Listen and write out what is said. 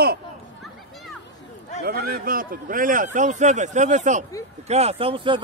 Добре, двамата. Добре, Лея, само следвай, следвай само. Така, само следвай.